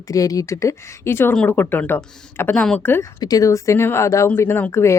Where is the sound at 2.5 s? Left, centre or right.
Centre.